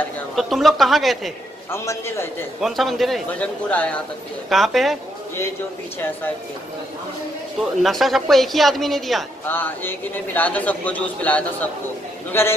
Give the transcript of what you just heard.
तो तुम लोग कहाँ गए थे? हम मंदिर गए थे। कौन सा मंदिर है? भजनपुर आए यहाँ तक। कहाँ पे है? ये जो पीछे है साइड पे। तो नशा सबको एक ही आदमी ने दिया? हाँ, एक ही ने पिलाया था सबको, जूस पिलाया था सबको।